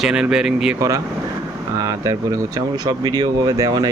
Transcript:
Channel bearing দিয়ে করা। আর তারপরে হচ্ছে আমার সব ভিডিও ভাবে দেওয়া নাই।